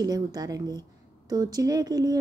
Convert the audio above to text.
चिले उतारेंगे। तो चिले के लिए।